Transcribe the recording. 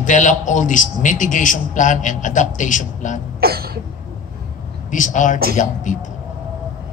Develop all this mitigation plan and adaptation plan. These are the young people.